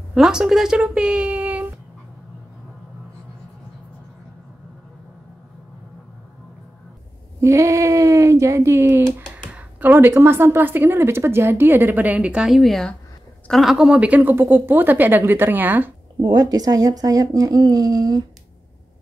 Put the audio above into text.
Langsung kita celupin. Yeay, jadi. Kalau di kemasan plastik ini lebih cepat jadi ya daripada yang di kayu ya. Sekarang aku mau bikin kupu-kupu tapi ada glitternya. Buat di sayap-sayapnya ini.